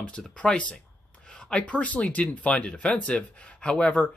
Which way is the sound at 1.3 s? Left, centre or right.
Centre.